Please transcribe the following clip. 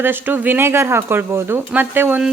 Vinegar ಹಾಕೊಳ್ಬೋದು. ಮತ್ತು.